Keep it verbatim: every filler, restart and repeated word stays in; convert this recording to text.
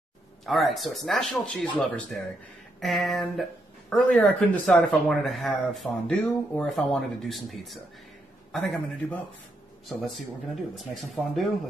All right, so it's National Cheese Lovers Day, and earlier I couldn't decide if I wanted to have fondue or if I wanted to do some pizza. I think I'm gonna do both. So let's see what we're gonna do. Let's make some fondue.